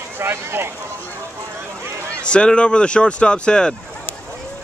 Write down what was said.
Drive the ball. Send it over the shortstop's head.